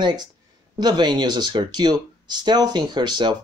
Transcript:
Next, the Vayne uses her Q, stealthing herself.